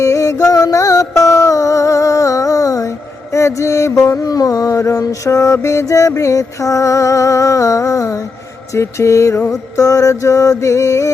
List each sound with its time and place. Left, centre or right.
0.0 s music: left
4.1 s music: left